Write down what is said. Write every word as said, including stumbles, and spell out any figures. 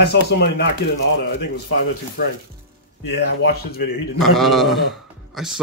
I saw somebody not get an auto. I think it was five oh two Frank. Yeah, I watched his video. He did not get an auto. Uh, I saw.